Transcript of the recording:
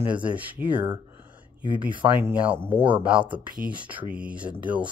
Of this year, you would be finding out more about the peace treaties and deals.